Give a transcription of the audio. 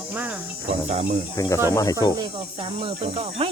มา ก่อน3 มื้อ เพิ่นก็ส่งมาให้โชค ก่อนเลขออก3 มื้อเพิ่นก็ออกมา